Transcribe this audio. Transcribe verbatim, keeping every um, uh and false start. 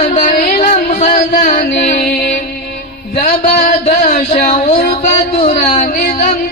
د علم خزاني، زبا د شعور فتورا نظام.